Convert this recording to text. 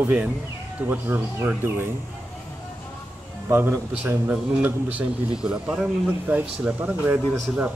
In to what we're doing. Bago nag-umpisa nung nag-umpisa yung pelikula, parang nung nag-dive sila, parang ready na sila.